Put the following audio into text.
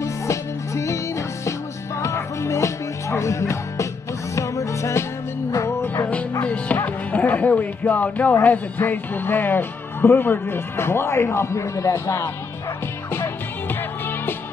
17 and she was far from in between. It was summertime in northern Michigan. Here we go. No hesitation there. Boomer just flying off the end of that dock.